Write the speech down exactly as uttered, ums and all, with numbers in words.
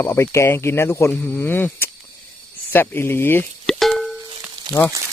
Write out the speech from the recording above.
เอาไปแกงกินนะทุกคนหืม แซ่บอีหลี เนาะ